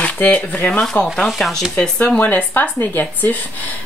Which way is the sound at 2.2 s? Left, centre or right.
Left.